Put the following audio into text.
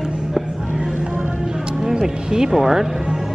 There's a keyboard.